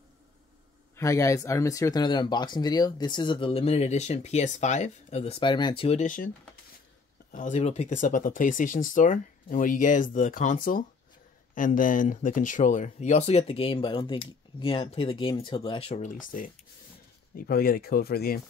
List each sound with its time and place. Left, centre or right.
0.9 s speech: centre; by 6.3 s left
7.3 s speech: left